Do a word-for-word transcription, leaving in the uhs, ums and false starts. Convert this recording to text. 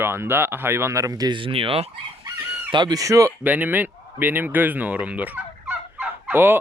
Anda hayvanlarım geziniyor. Tabii şu benim benim göz nurumdur. O.